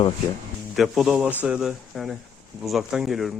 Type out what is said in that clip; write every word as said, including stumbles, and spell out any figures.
Bak ya. Depoda varsa ya da yani uzaktan geliyorum.